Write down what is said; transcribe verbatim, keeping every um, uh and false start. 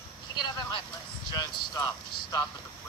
Pick it up at my place. Jen, stop. Just stop at the